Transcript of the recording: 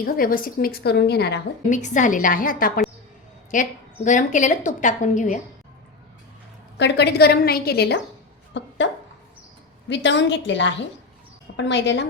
व्यवस्थित मिक्स करून घेणार आहोत. मिक्स झालेलं आहे. आता आपण यात गरम केलेलं तूप टाकून घेऊया. कडकडीत गरम नाही केलेलं, फक्त वितळून घेतलेलं आहे. आपण मैद्याला.